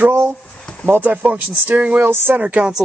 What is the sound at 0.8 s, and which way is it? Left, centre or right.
Speech, right.